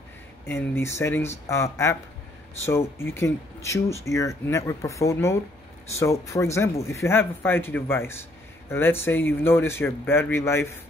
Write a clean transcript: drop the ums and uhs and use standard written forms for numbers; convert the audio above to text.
in the settings app. So you can choose your network preferred mode. So for example, if you have a 5G device, let's say you've noticed your battery life.